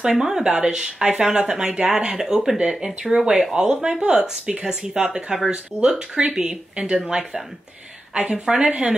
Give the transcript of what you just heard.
My mom about it, I found out that my dad had opened it and threw away all of my books because he thought the covers looked creepy and didn't like them. I confronted him.